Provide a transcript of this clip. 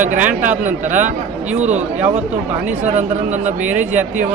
Grant ಆದ ನಂತರ ಇವರು ಯಾವತ್ತು ಬಾನಿ ಸರ್ ಅಂದ್ರೆ ನನ್ನ ಬೇರೆ ಜಾತಿಯವ.